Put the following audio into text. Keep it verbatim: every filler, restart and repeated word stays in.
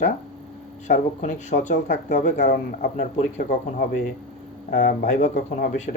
সার্বক্ষণিক সচল থাকতে হবে, কারণ আপনার পরীক্ষা কখন হবে, ভাইবা কখন হবে সেটা।